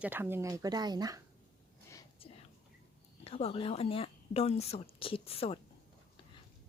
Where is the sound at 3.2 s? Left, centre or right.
Left.